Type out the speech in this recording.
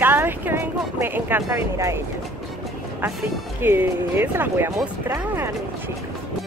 Cada vez que vengo me encanta venir a ella. Así que se las voy a mostrar, mis chicos.